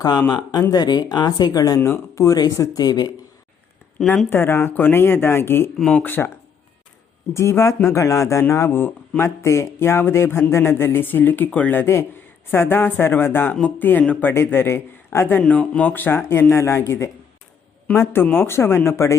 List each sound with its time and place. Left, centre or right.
0.0 s speech: left
1.8 s speech: left
4.3 s speech: left
5.7 s speech: centre
6.0 s speech: left
7.3 s speech: left
8.7 s speech: left
9.2 s speech: left
14.3 s a man's voice: left
15.3 s speech: left